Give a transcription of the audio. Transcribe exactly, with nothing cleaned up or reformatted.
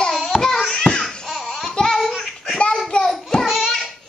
Dog, dog, dog, dog, dog.